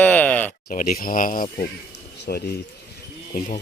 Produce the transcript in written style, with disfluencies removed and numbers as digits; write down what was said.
อ สวัสดีครับผม สวัสดี คุณพ่อ